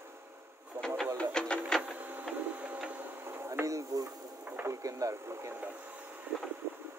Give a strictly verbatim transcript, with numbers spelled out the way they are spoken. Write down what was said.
कमर वाला अनिल गुल गुलकेंदार गुलकेंदार।